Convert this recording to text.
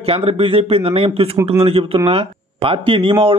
కేంద్ర బీజేపీ నిర్ణయం తీసుకుంటుందని చెబుతున్నా పార్టీ నియమావళి.